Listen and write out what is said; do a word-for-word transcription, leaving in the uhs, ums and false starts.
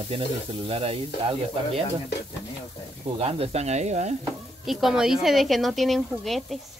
Tiene su celular ahí, algo están viendo. Jugando están ahí, ¿va? Y como dice de que no tienen juguetes.